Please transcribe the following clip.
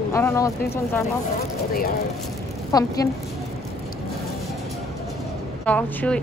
I don't know what these ones are, Mom. Oh, they are. Pumpkin. Oh, chili.